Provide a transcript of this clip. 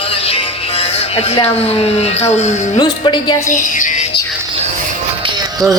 એટલે આમ હાવ લૂઝ પડી ગયા છે. તો.